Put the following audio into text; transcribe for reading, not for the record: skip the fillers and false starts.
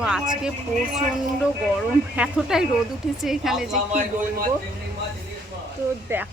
আজকে প্রচণ্ড গরম, এতটাই রোদ উঠেছে এখানে যে কি বলবো। তো।